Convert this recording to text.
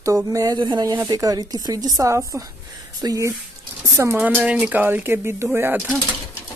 तो मैं जो है ना यहाँ पे कर रही थी फ्रिज साफ, तो ये सामान मैंने निकाल के भी धोया था।